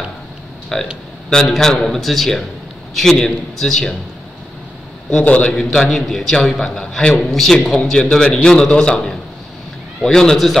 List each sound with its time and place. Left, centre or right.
0.7 s a man's voice: centre
5.2 s a man's voice: left
5.6 s a man's voice: centre